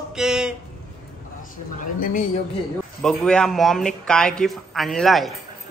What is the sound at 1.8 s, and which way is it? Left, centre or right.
Speech, left.